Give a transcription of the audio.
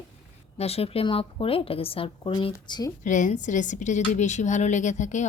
গ্যাসের flame of করে এটাকে সার্ভ করে নিচ্ছি। ফ্রেন্ডস, রেসিপিটা যদি বেশি ভালো লেগে থাকে